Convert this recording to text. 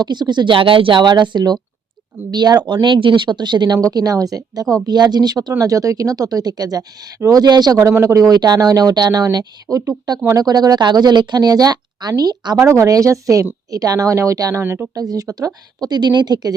কিছু কিছু জায়গায় যাওয়ার আছিল। বিয়ার অনেক জিনিসপত্র সেদিন আমাকে কিনা হয়েছে। দেখো বিয়ার জিনিসপত্র না যতই কিনো ততই থেকে যায়। রোজই এসে ঘরে মনে করি ওইটা আনা হয় না, ওইটা আনা হয় না, ওই টুকটাক মনে করে করে কাগজে লেখা নিয়ে যায়, আনি, আবারও ঘরে এসে সেম, এটা আনা হয় না, ওইটা আনা হয় না, টুকটাক জিনিসপত্র প্রতিদিনই থেকে যায়।